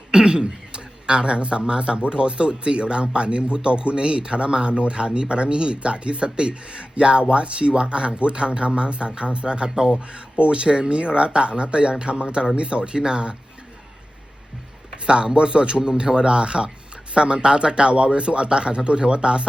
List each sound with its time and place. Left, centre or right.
0.1 s speech: right
9.6 s speech: right
10.3 s speech: right
15.0 s speech: right